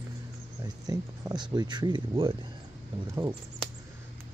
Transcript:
I think possibly treated wood, I would hope.